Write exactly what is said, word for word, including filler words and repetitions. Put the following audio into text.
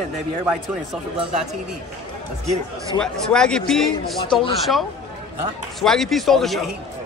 Baby, everybody tune in, social gloves dot T V. Let's get it. Sw- Swaggy P stole the show? Huh? Swaggy P stole the show. oh, Yeah, he,